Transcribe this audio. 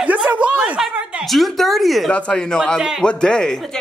Yes, it was. When's my birthday? June 30th. That's how you know. What day? What day? What day?